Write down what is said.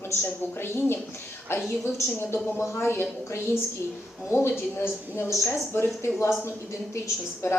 Меншин в Україні, а її вивчення допомагає українській молоді не лише зберегти власну ідентичність, спираючись